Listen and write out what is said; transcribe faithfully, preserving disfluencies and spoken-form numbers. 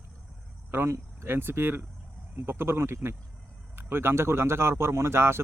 কারণ এনসিপির বক্তব্যের কোনো ঠিক নেই। ওই গাঞ্জাখোর গাঞ্জা খাওয়ার পর মনে যা আসে।